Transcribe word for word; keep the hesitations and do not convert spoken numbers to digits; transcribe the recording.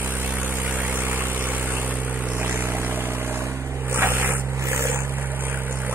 (no speech)